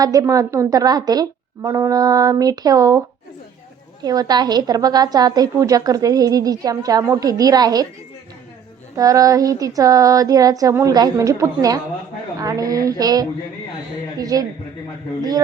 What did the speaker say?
माध्यमातून तर राहतील म्हणून मी ठेवत आहे. तर बघा, आता ही पूजा करते. हे दिदीचे आमच्या मोठे दीर आहेत. तर ही तिचं धीराचं मुलगा आहे, म्हणजे पुतण्या, आणि हे तिचे दीर.